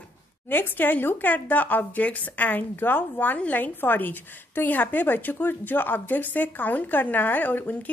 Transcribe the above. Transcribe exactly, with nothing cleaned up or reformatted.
Next है look at the objects and draw one line for each. तो यहाँ पे बच्चों को जो ऑब्जेक्ट्स है काउंट करना है और उनके।